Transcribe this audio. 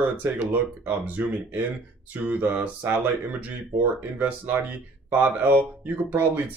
Take a look, zooming in to the satellite imagery for Invest 95L, you could probably